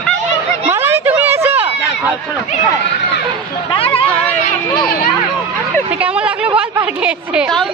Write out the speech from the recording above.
মালারি তুমি এসো। তো কেমন লাগলো বল পার্কে এসে?